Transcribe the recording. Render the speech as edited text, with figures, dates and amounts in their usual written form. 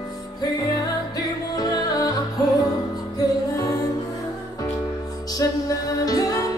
Kaya di mo na ako kailangan. Siya na.